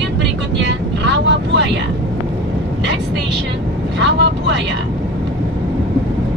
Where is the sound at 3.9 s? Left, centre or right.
Right.